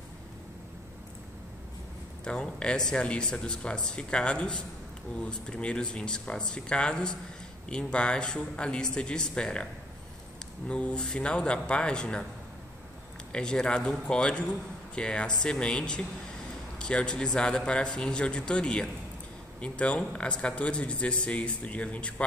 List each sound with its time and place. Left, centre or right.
2.2 s speech: centre
10.7 s speech: centre
13.3 s speech: centre